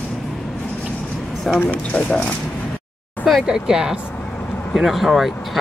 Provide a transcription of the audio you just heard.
So I'm going to try that. So I got gas. You know how I